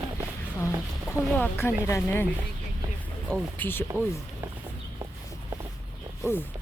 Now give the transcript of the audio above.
코요아칸이라는 어우 빛이 어유 어유.